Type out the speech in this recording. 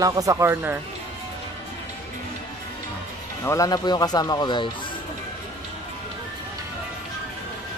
Lang ako sa corner. Nawala na po yung kasama ko, guys.